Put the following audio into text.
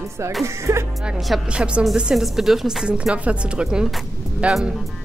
Nicht sagen. Ich hab so ein bisschen das Bedürfnis, diesen Knopf da zu drücken.